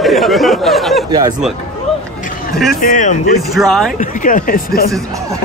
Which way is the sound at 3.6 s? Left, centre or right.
Centre.